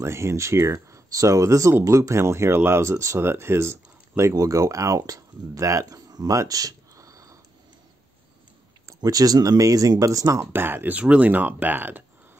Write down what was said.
The hinge here. So this little blue panel here allows it so that his leg will go out that much, which isn't amazing, but it's not bad. It's really not bad.